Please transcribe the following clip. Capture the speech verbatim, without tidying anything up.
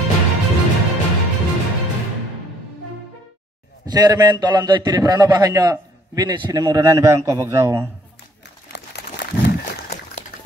Chairman Dolanjoy Tripura no bahaino bini sinimung rwnani bagwi kobokjago.